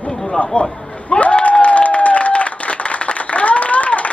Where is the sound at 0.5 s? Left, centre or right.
Left.